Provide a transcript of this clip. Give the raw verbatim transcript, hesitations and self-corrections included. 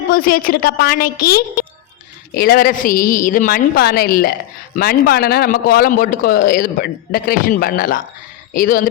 பூசி வச்சிருக்க பானைக்கு. இளவரசி, இது மண் பானை இல்லை. மண் பானைனா நம்ம கோலம் போட்டு கோ இது டெக்கரேஷன் பண்ணலாம். இது வந்து.